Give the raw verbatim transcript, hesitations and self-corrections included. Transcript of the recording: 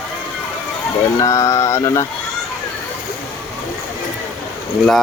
Dahil na ano na. Ang